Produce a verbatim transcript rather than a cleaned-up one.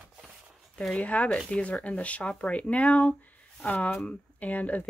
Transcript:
There you have it. These are in the shop right now, um, and available.